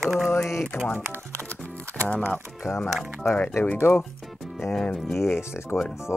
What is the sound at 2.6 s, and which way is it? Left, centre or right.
Speech, left.